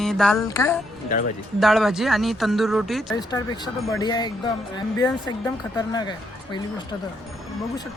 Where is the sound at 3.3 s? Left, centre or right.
Centre.